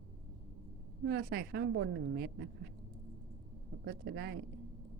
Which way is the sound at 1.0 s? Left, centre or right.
Right.